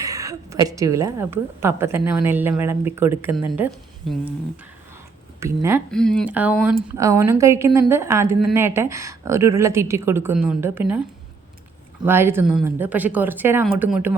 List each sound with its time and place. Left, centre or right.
0.0 s a woman's voice: centre
5.4 s speech: centre
5.9 s a woman's voice: centre
12.0 s a woman's voice: centre